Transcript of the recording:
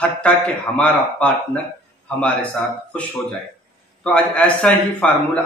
हत्ता कि हमारा पार्टनर हमारे साथ खुश हो जाए। तो आज ऐसा ही फार्मूला।